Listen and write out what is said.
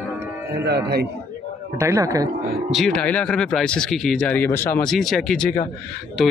2.5 लाख है जी, 2.5 लाख रुपए प्राइस इसकी की जा रही है। बस आप मज़ीद चेक कीजिएगा। तो।